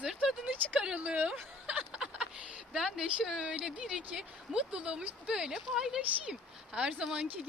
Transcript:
Tadını çıkaralım. Ben de şöyle bir iki mutluluğumu böyle paylaşayım. Her zamanki